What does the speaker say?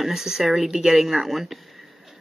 Necessarily be getting that one.